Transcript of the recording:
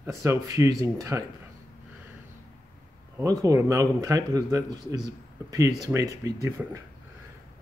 A self-fusing tape. I call it amalgam tape because that appears to me to be different.